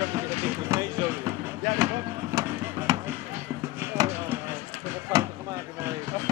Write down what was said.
Ja, dat klopt. Oh, ik heb wat fouten gemaakt in mijn leven.